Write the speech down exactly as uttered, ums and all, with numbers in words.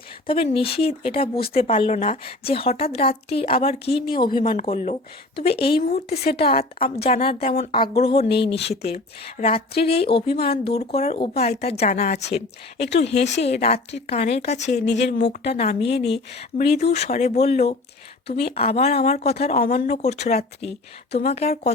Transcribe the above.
তবে নিশীথ এটা বুঝতে পারল না যে হঠাৎ রাত্রি আবার কী নিয়ে অভিমান করলো। তবে এই মুহূর্তে সেটা জানার তেমন আগ্রহ নেই নিশীথের। রাত্রির এই অভিমান দূর করার উপায় তার জানা আছে। একটু হেসে রাত্রির কানের কাছে নিজের মুখটা নামিয়ে নিয়ে মৃদু স্বরে বলল, তুমি আবার আমার কথার অমান্য করছো রাত্রি। তোমাকে আর।